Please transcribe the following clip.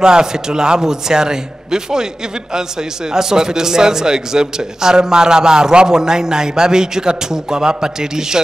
A fetola gabotse a re. Before he even answered, he said, A so "But the sons fetole a re- are exempted." A re mara barwa bonainai ba beetswe ka thoko ba patedišwe.